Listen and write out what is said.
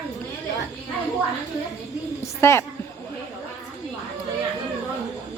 แซ่บ